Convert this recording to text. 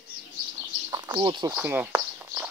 Вот, собственно,